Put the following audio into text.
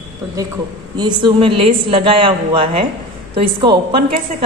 तो देखो ये शू में लेस लगाया हुआ है, तो इसको ओपन कैसे